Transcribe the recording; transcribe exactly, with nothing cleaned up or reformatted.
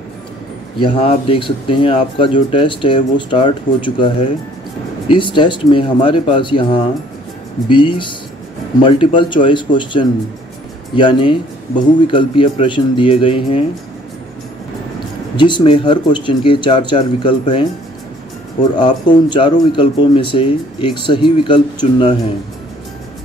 यहाँ आप देख सकते हैं आपका जो टेस्ट है वो स्टार्ट हो चुका है। इस टेस्ट में हमारे पास यहाँ बीस multiple choice question यानी बहुविकल्पीय प्रश्न दिए गए हैं, जिसमें हर क्वेश्चन के चार चार विकल्प हैं और आपको उन चारों विकल्पों में से एक सही विकल्प चुनना है।